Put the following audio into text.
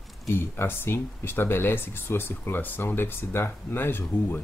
E, assim, estabelece que sua circulação deve se dar nas ruas.